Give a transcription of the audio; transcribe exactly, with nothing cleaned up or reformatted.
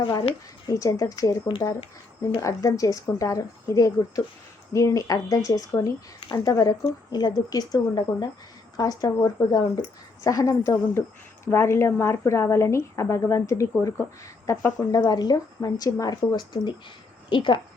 వారు నీ చెంతకు చేరుకుంటారు, నిన్ను అర్థం చేసుకుంటారు. ఇదే గుర్తు. దీనిని అర్థం చేసుకొని అంతవరకు ఇలా దుఃఖిస్తూ ఉండకుండా కాస్త ఓర్పుగా ఉండు, సహనంతో ఉండు. వారిలో మార్పు రావాలని ఆ భగవంతుని కోరుకో. తప్పకుండా వారిలో మంచి మార్పు వస్తుంది. ఇక.